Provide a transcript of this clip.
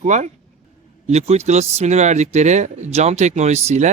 Liquid Glass ismini verdikleri cam teknolojisiyle.